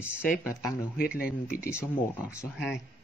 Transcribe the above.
Xếp là tăng đường huyết lên vị trí số 1 hoặc số 2.